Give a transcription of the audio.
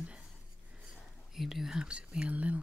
You do have to be a little